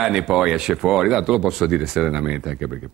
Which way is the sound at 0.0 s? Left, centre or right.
Centre.